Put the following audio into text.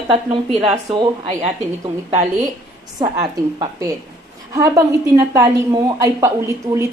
Tatlong piraso ay atin itong itali sa ating papel. Habang itinatali mo ay paulit-ulit.